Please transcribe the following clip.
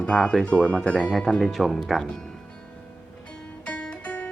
พระสวยๆมาแสดงให้ท่านได้ชมกัน